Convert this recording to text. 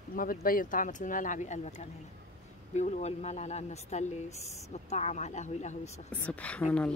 وما بتبين طعمة الملعقة بقلبها كمان. بيقولوا الملعقة لأنها ستانلس بتطعم على القهوة، القهوة سخنة. سبحان الله.